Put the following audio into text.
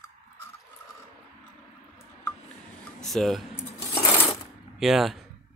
So, yeah.